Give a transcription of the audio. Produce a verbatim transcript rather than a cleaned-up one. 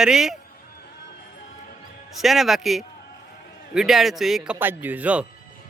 અરે છે ને બાકી વિડાડ્યું એ કપાઈ ગયું જો.